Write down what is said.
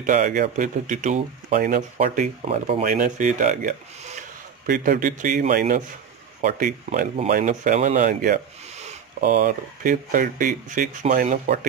आ गया, फिर 32 माइनस 40 हमारे पास -8 आ गया, फिर 33 माइनस 40 -7 आ गया, और फिर 36 माइनस 40।